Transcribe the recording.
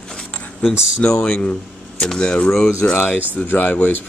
Been snowing and the roads are iced, the driveway's